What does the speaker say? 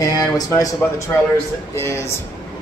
And what's nice about the trailers is